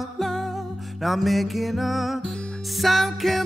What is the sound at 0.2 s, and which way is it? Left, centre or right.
Music, centre.